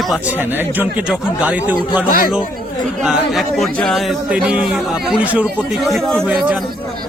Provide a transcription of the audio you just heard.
পাচ্ছেন একজনকে যখন গাড়িতে উঠানো হলো, এক পর্যায়ে তিনি পুলিশের প্রতি ক্ষিপ্ত হয়ে যান।